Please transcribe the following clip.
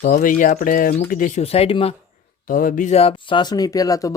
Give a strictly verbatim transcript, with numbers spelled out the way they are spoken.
તો હવે એ આપણે મૂકી દઈશું સાઈડમાં. તો હવે બીજા સાસણી પહેલાં તો.